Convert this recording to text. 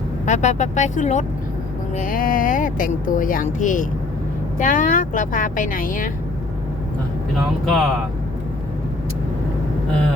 ไปไปไปไปขึ้นรถเบิ่งแหล้วแต่งตัวอย่างเท่ จักเราพาไปไหนอะ นะพี่น้องก็